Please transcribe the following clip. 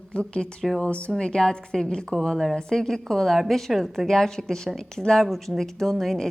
Mutluluk getiriyor olsun ve geldik sevgili kovalara. Sevgili kovalar, 5 Aralık'ta gerçekleşen İkizler Burcu'ndaki Dolunay'ın